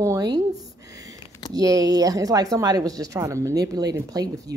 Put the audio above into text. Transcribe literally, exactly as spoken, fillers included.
Coins. Yeah, it's like somebody was just trying to manipulate and play with you.